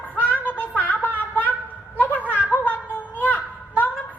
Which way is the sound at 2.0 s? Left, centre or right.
Left.